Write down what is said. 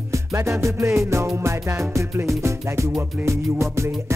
My time to play now, my time to play. Like you a play, you a play.